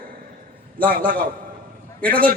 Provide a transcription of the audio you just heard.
লাগাও। এটা তো।